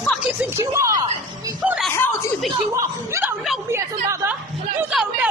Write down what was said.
Fuck you think you are? Who the hell do you think you are? You don't know me as a mother. You don't know.